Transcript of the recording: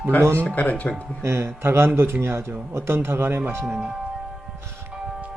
물론 색깔은 좋은데. 예, 다간도 중요하죠. 어떤 다간에 마시느냐.